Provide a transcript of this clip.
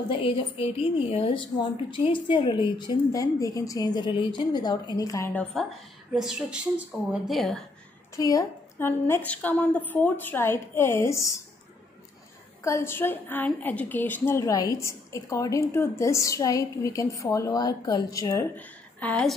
The age of 18 years want to change their religion, then they can change the religion without any kind of a restrictions over there. Clear? Now next come on the fourth right is cultural and educational rights. According to this right, we can follow our culture as